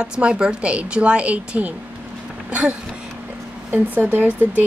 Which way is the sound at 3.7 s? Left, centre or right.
Right.